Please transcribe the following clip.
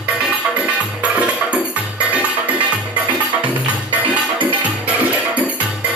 (no speech)